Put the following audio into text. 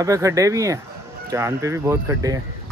यहाँ पे खड्डे भी हैं, चांद पे भी बहुत खड्डे हैं।